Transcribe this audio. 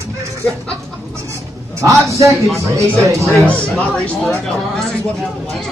5 seconds, AJ says. Not race director. This is what happened last.